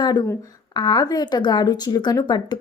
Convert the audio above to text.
ఆ వేటగాడు చిలుకను పట్టు.